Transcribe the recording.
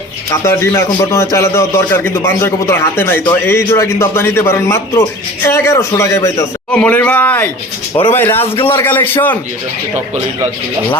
আপনার ডিম এখন বর্তমানে চালা দেওয়ার দরকার, কিন্তু বাঞ্জা কবুতর হাতে নাই, তো এই জোড়া কিন্তু আপনার নিতে পারেন মাত্র 1100 টাকায় পাইতেছে। ও মনির ভাই, ওরে ভাই রাসগোল্লার কালেকশন। এটা হচ্ছে টপ কোয়ালিটির রাসগোল্লা।